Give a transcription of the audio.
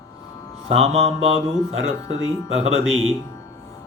சாமாம்பாது Saraswati Bhagavathi.